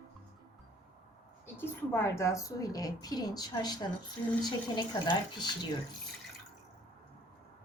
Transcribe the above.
2 su bardağı su ile pirinç haşlanıp suyunu çekene kadar pişiriyoruz.